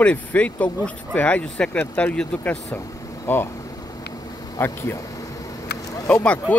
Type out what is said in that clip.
Prefeito Augusto Ferraz, o secretário de Educação. Ó, aqui, ó. É uma coisa.